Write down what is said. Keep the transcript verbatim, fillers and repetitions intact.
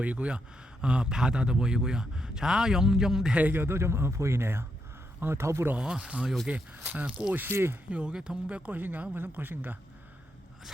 보이고요. 어, 바다도 보이고요. 자, 영종대교도 좀 어, 보이네요. 어, 더불어 어, 여기 어, 꽃이 요게 동백꽃인가 무슨 꽃인가.